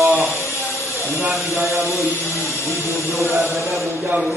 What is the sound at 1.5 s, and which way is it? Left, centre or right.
Speech, right.